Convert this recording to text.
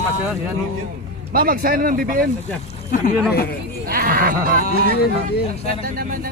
Yan. Ma, mag-sign na ng BBM. Yun. BBM, BBM.